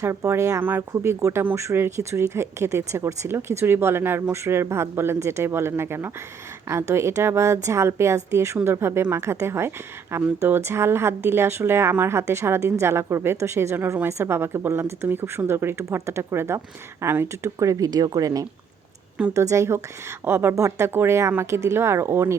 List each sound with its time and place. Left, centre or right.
0.0 s speech: right
0.6 s speech: right
17.6 s speech: right